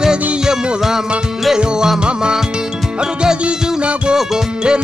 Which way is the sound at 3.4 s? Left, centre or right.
Right.